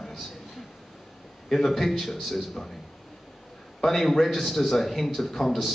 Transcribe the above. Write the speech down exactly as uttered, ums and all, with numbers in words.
In the picture, says Bunny. Bunny registers a hint of condescension.